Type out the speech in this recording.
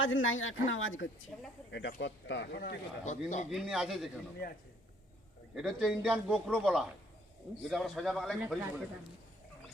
আওয়াজ নাই, এখন আওয়াজ করছে। এটা কত্তা। গিন্নি গিন্নি আছে যেখানে। এটা হচ্ছে ইন্ডিয়ান গোখরো বলা হয়, যেটা আমরা সোজা বাংলায় খরিশ বলে থাকি।